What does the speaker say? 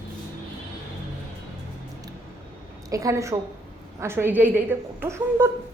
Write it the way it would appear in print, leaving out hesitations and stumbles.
এখানে শো, আসো। এই যে, এই যে, কত সুন্দর।